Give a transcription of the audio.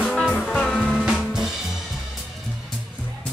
(no speech)